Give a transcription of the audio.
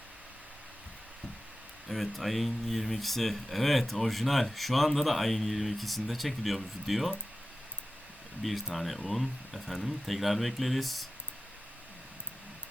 Evet, ayın 22'si. Evet, orijinal. Şu anda da ayın 22'sinde çekiliyor bu video. Bir tane un. Efendim, tekrar bekleriz.